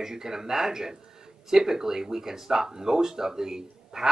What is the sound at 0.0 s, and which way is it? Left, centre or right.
Speech, centre.